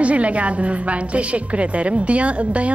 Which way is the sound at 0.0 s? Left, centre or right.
Right.